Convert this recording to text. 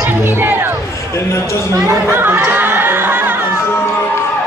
El Nacho siempre escuchando.